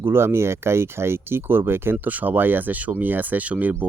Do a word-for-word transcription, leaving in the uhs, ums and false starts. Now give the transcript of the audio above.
গুলো আমি একাই খাই, কি করবো? এখানে তো সবাই আছে, সুমি আছে, সুমির বউ।